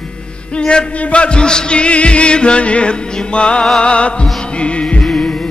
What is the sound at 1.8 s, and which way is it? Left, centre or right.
Music, left.